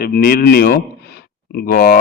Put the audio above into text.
নির্ণেয় গড়।